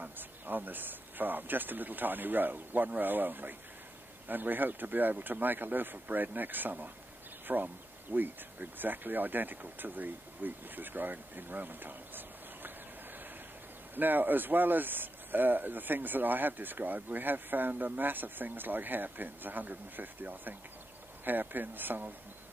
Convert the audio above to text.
On this farm, just a little tiny row, one row only, and we hope to be able to make a loaf of bread next summer from wheat exactly identical to the wheat which was grown in Roman times. Now, as well as the things that I have described, we have found a mass of things like hairpins, 150 I think, hairpins, some of